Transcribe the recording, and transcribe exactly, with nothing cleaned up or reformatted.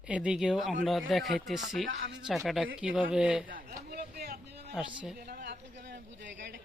এদিকেও আমরা দেখাইতেছি চাকাটা কিভাবে আসছে।